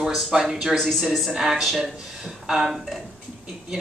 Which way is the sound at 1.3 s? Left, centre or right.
Centre.